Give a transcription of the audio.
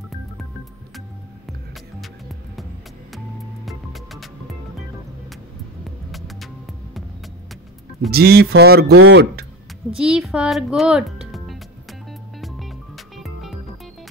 G for goat. G for goat.